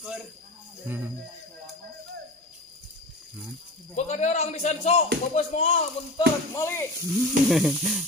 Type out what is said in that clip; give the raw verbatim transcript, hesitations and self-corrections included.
Hmm. Bukan orang di senso, bobos moal, bentar, mali.